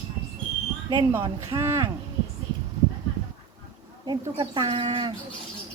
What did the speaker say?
เล่นหมอนข้าง เล่นตุ๊กตา